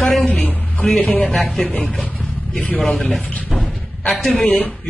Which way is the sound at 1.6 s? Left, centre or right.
Left.